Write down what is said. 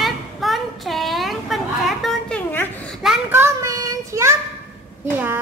Lonceng, pencet loncengnya dan komen. Siap? Siap.